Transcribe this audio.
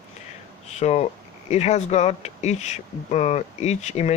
So it has got each image.